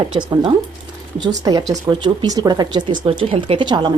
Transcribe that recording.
Cut చేసుకుందాం. Juice తయారు చేసుకోవచ్చు, పీసులు కూడా కట్ చేసి తీసుకోవచ్చు. హెల్త్కి అయితే చాలా.